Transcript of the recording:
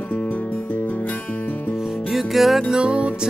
You got no